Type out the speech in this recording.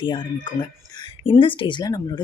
ஆரம்பிக்குங்க. இந்த ஸ்டேஜில் நம்மளோட.